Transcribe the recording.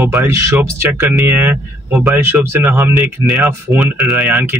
Mobile shops check करनी है। Mobile shop से ना हमने एक नया फ़ोन रयान के।